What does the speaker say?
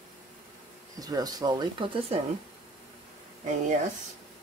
Just real slowly put this in. And yes,